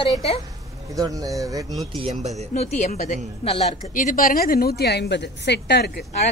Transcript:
Rate? இதோட rate 180. 180. நல்லா இருக்கு. இது பாருங்க, இது 150 செட்டா இருக்கு.